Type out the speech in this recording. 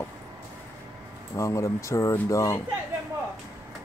Mango them turned down. Take them up.